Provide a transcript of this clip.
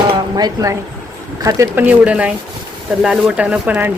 माहीत नाही, खातेत पण एवढं नाही. तर लाल वटाणं पण आणलं.